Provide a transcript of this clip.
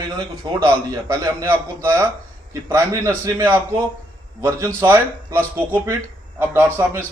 इन्होंने कुछ और डाल दिया। पहले हमने आपको बताया कि प्राइमरी नर्सरी में आपको virgin soil plus cocopeat, अब डॉक्टर साहब ने।